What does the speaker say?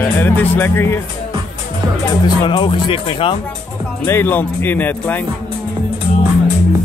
En het is lekker hier. Het is gewoon ogen dicht en gaan. Nederland in het klein.